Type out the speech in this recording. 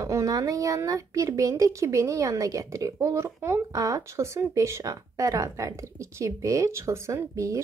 10A-nın yanına, 1B-ni də 2B-nin yanına gətiririk. Olur 10A çıxılsın 5A bərabərdir 2B çıxılsın 1.